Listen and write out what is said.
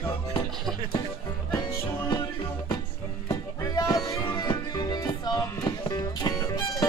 We are really, really sorry.